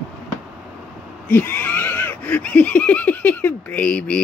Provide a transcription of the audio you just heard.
Baby.